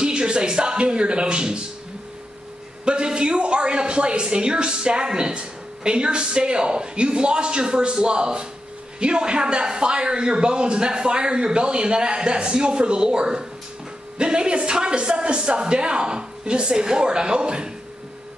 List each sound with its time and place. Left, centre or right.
0.0 s speech: right
2.8 s speech: right